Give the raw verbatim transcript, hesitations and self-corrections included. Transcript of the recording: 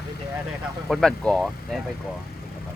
ไม่แท้เลยครับ คนบ้านก่อในไปก่อ